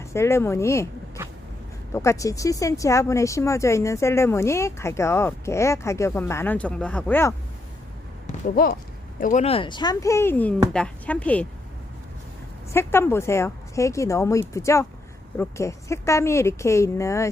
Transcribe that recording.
셀레모니 이렇게 똑같이 7cm 화분에 심어져 있는 셀레모니 가격, 이렇게 가격은 10,000원 정도 하고요. 그리고 요거는 샴페인입니다. 샴페인 색감 보세요. 색이 너무 이쁘죠? 이렇게 색감이 이렇게 있는.